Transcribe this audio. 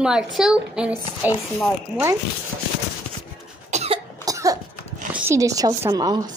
Smart 2 and it's a Smart 1. She just chose some.